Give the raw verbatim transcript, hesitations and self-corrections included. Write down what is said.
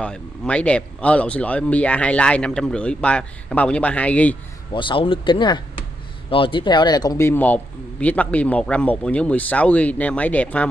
Rồi máy đẹp, ơ lộn xin lỗi, Mi A hai Lite năm trăm rưỡi, ba ba ba hai gi ga bai, vỏ sáu nước kính ha. Rồi tiếp theo đây là con Pi một, vê ích Max Pi một, RAM một, bộ nhớ mười sáu gi ga bai, máy đẹp ha.